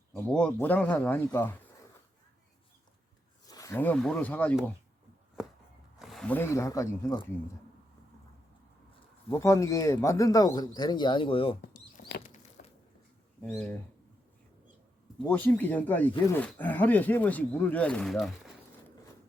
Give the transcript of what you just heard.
모장사를 하니까 농협 모를 사가지고 모내기를 할까 지금 생각 중입니다. 모판 이게 만든다고 되는 게 아니고요. 예, 모 심기 전까지 계속 하루에 3번씩 물을 줘야 됩니다.